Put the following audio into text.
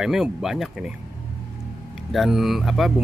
Ayamnya banyak ini. Dan apa?